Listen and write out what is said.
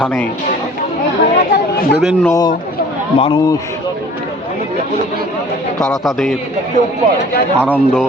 এখানে বিভিন্ন মানুষ তারা তাদের আনন্দ।